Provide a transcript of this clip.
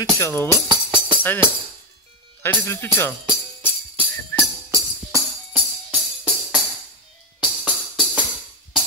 Flüt çal oğlum. Hadi. Hadi flütü çal.